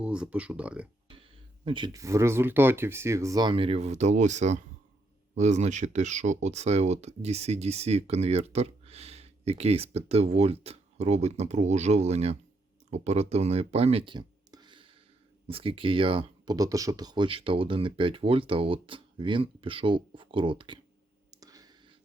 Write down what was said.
Запишу далі. Значить, в результаті всіх замірів вдалося визначити, що оцей от DC-DC конвертер, який з 5 вольт робить напругу живлення оперативної пам'яті. Наскільки я по даташитах вичитав, 1,5 вольта, от він пішов в коротке.